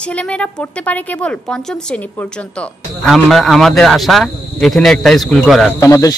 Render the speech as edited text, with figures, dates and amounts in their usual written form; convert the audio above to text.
ছেলেমেয়েরা পড়তে পারে কেবল পঞ্চম শ্রেণী পর্যন্ত। আমাদের আশা এখানে একটা স্কুল করার। আমাদের।